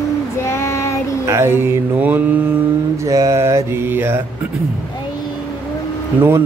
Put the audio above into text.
জারিয়া। আইনুন জারিয়া। নুন।